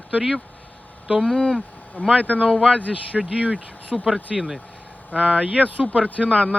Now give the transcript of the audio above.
Тракторів, тому майте на увазі, що діють суперціни. Є суперціна на